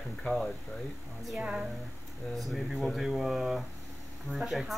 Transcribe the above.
From college, right? Oh, that's true, Yeah. yeah. So maybe we'll do group Special.